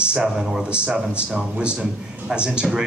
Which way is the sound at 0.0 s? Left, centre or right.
Centre.